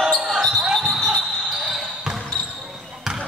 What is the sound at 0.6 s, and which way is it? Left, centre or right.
Basketball bounce, centre.